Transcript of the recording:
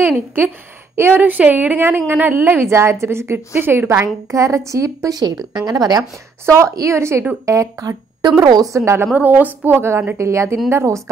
എനിക്ക് ഈ ഒരു ഷെയ്ഡ് ഞാൻ ഇങ്ങനെയല്ല വിചാരിച്ചത്, പക്ഷെ കിട്ടിയ ഷെയ്ഡ് ഭയങ്കര ചീപ്പ് ഷെയ്ഡ് അങ്ങനെ പറയാം. സോ ഈ ഒരു ഷെയ്ഡ് കട്ടും റോസ് ഉണ്ടാവില്ല, നമ്മൾ റോസ് പൂവൊക്കെ കണ്ടിട്ടില്ലേ, അതിന്റെ റോസ്.